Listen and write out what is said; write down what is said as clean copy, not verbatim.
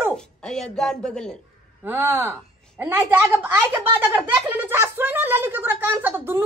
अरे गान बगल। हां नहीं तो आगे आइ के बाद अगर देख लेलु चाहे सुनो लेलु केकरो काम से तो दुनू।